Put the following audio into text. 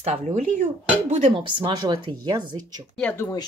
Ставлю олію і будемо обсмажувати язичок. Я думаю,